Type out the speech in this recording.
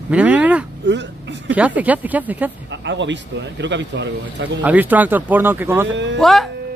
Mira, mira, mira. ¿Qué hace? ¿Qué hace? ¿Qué hace? ¿Qué hace? Algo ha visto, ¿eh? Creo que ha visto algo. Está como... ¿Ha visto un actor porno que conoce? ¡What?